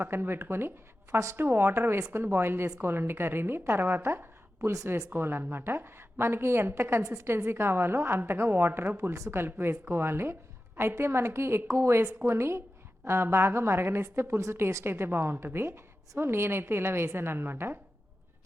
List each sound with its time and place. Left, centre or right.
0.0 s a woman's voice: right
7.0 s a woman's voice: right
14.8 s a woman's voice: right